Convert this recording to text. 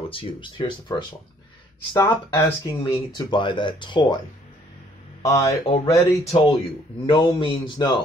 It's used. Here's the first one. Stop asking me to buy that toy. I already told you, no means no.